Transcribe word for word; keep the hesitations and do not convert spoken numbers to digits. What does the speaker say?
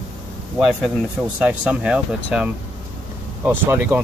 Way for them to feel safe somehow, but um, I've slowly gone.